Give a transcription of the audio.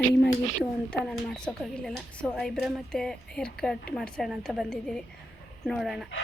Time ಆಗಿತ್ತು ಅಂತ ನಾನು ಮಾಡ್ಸೋಕ್ಕಾಗಿರಲಿಲ್ಲ. ಸೊ ಐಬ್ರೋ ಮತ್ತು ಹೇರ್ ಕಟ್ ಮಾಡಿಸೋಣ ಅಂತ ಬಂದಿದ್ದೀವಿ, ನೋಡೋಣ.